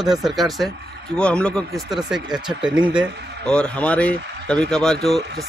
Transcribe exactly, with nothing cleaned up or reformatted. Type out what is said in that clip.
है सरकार से कि वो हम लोग को किस तरह से एक अच्छा ट्रेनिंग दे और हमारे कभी कभार जो।